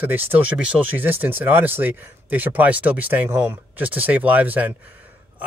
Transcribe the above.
So they still should be socially distanced. And honestly, they should probably still be staying home just to save lives. And